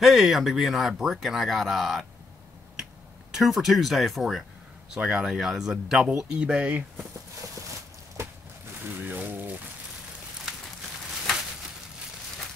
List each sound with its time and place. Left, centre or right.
0.0 s speech: centre
3.3 s speech: centre
4.9 s speech: centre
5.2 s speech: centre
9.0 s speech: right